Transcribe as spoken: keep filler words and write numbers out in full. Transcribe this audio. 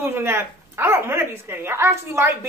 That I don't want to be skinny. I actually like being